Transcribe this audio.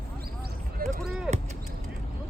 Referee.